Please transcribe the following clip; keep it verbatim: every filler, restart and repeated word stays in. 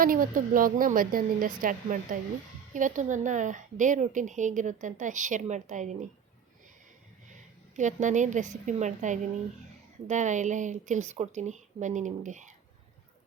ನಾನಿವತ್ತು ಬ್ಲಾಗ್ನ ಮಧ್ಯಾಹ್ನದಿಂದ ಸ್ಟಾರ್ಟ್ ಮಾಡ್ತಾಯಿದ್ದೀನಿ. ಇವತ್ತು ನನ್ನ ಡೇ ರೂಟೀನ್ ಹೇಗಿರುತ್ತೆ ಅಂತ ಶೇರ್ ಮಾಡ್ತಾಯಿದ್ದೀನಿ. ಇವತ್ತು ನಾನೇನು ರೆಸಿಪಿ ಮಾಡ್ತಾಯಿದ್ದೀನಿ ಅಂತ ಎಲ್ಲ ಹೇಳಿ ತಿಳಿಸ್ಕೊಡ್ತೀನಿ, ಬನ್ನಿ ನಿಮಗೆ.